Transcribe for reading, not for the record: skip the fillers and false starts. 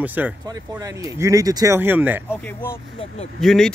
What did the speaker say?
Sir. 2498. You need to tell him that. Okay, well, look. You need.